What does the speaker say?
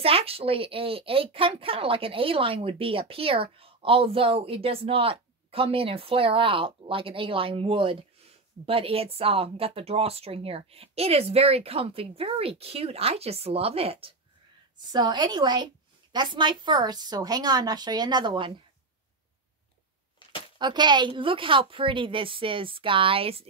It's actually a kind of like an A-line would be up here, although it does not come in and flare out like an A-line would. But it's got the drawstring here. It is very comfy, very cute. I just love it. So anyway, that's my first. So hang on, I'll show you another one. Okay, look how pretty this is, guys.